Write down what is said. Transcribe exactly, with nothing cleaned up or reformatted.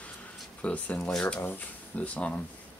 Put a thin layer of this on them.